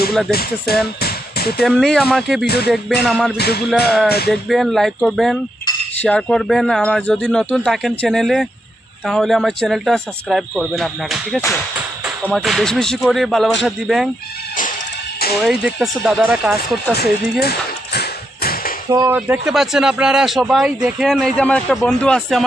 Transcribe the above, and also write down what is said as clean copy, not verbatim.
ভিডিওগুলো দেখতেছেন, তো তেমনিই আমাকে ভিডিও দেখবেন, আমার ভিডিওগুলো দেখবেন, লাইক করবেন, শেয়ার করবেন। আমার যদি নতুন থাকেন চ্যানেলে, তাহলে আমার চ্যানেলটা সাবস্ক্রাইব করবেন আপনারা, ঠিক আছে? আমাকে বেশি বেশি করে ভালোবাসা দিবেন। তো এই দেখতেছে দাদারা কাজ করতেছে এদিকে। তো দেখতে পাচ্ছেন আপনারা সবাই দেখেন, এই যে আমার একটা বন্ধু আছে আমার।